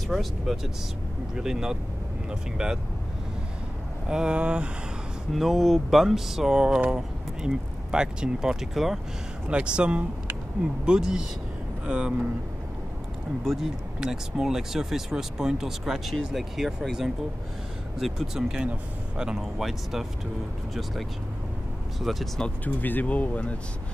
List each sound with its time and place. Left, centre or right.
0.1 s speech: centre
4.1 s speech: centre
5.3 s speech: centre
9.5 s speech: centre
13.4 s speech: centre
22.1 s speech: centre
22.7 s speech: left